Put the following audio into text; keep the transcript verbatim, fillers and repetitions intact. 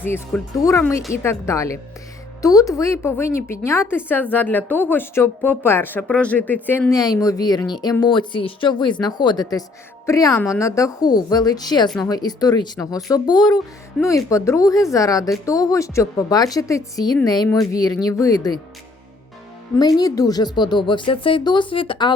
Зі скульптурами і так далі. Тут ви повинні піднятися задля того, щоб, по-перше, прожити ці неймовірні емоції, що ви знаходитесь прямо на даху величезного історичного собору. Ну і по-друге, заради того, щоб побачити ці неймовірні види. Мені дуже сподобався цей досвід, але